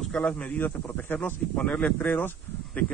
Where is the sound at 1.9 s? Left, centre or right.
Left.